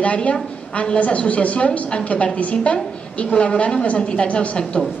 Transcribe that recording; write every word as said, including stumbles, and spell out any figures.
En les associacions en què participen i col·laborant amb les entitats del sector.